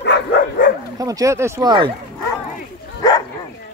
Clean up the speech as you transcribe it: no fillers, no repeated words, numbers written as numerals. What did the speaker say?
Come on, Jet, this way.